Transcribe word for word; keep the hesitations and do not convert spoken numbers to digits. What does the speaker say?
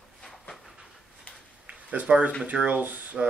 As far as materials, uh,